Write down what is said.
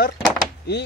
Y